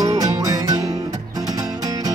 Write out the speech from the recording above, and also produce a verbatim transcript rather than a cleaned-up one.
Away.